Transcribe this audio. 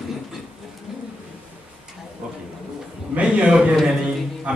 Okay. Mɛi enyɔ yɔɔ biɛ nɛɛ ni.